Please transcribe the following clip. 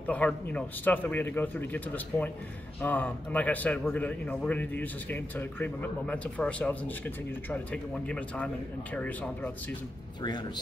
hard, stuff that we had to go through to get to this point. And like I said, we're gonna need to use this game to create momentum for ourselves and just continue to try to take it one game at a time and carry us on throughout the season. 300.